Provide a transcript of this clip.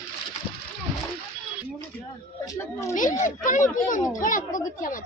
પાણી પીવાનું થોડાક પગથિયામાં.